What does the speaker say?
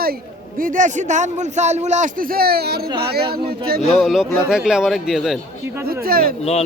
বিদেশি ধান বল চাল বলে আসতেছে আর লোক না থাকলে আমার এক দিয়ে দেন। বুঝছেন?